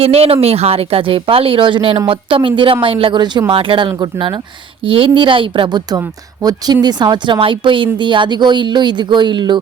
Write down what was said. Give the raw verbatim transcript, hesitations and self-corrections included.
నేను మీ హారిక జైపాల్. ఈరోజు నేను మొత్తం ఇందిరమ్మ ఇండ్ల గురించి మాట్లాడాలనుకుంటున్నాను. ఏందిరా ఈ ప్రభుత్వం వచ్చింది, సంవత్సరం అయిపోయింది, అదిగో ఇల్లు ఇదిగో ఇల్లు.